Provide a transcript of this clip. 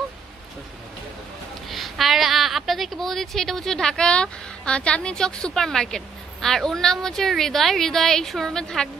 আর আপনাদেরকে বলে দিচ্ছি, এটা হচ্ছে ঢাকা চাঁদনি চক সুপার মার্কেট। আর ওর নাম হচ্ছে হৃদয়। হৃদয় এই শোরুমে থাকবে।